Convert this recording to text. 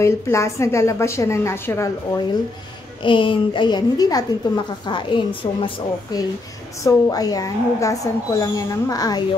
Plus, naglalabas siya ng natural oil. And, ayan, hindi natin ito makakain. So, mas okay. So, ayan, hugasan ko lang yan ng maayos.